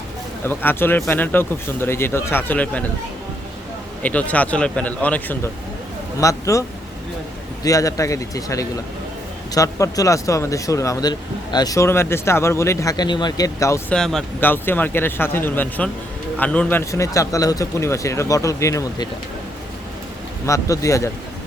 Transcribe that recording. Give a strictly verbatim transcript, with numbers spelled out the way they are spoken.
এবং আঁচলের প্যানেলটাও খুব সুন্দর। এই যে এটা হচ্ছে আঁচলের প্যানেল, এটা হচ্ছে আঁচলের প্যানেল, অনেক সুন্দর। মাত্র দুই হাজার টাকা দিচ্ছি শাড়িগুলো। ঝটপট চলে আসতে হবে আমাদের শোরুম। আমাদের শোরুম অ্যাড্রেসটা আবার বলি, ঢাকা নিউ মার্কেট, গাউসিয়া গাউসিয়া মার্কেটের সাথে নূর ম্যানশন। আর নূর ম্যানশনের চারতলা হচ্ছে পূর্ণিমা শাড়ি। এটা বটল গ্রিনের মধ্যে, এটা মাত্র দুই হাজার।